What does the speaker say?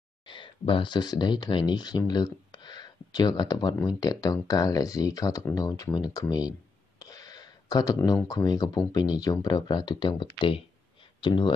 បាទសួស្តីថ្ងៃនេះខ្ញុំលើកយកអត្ថបទមួយទាក់ទងការអាឡែស៊ីខោទឹកនោមជាមួយនឹងក្មេង។ ខោទឹកនោមក្មេងកំពុងពេញនិយមប្រើប្រាស់ទូទាំងប្រទេសជំនួស។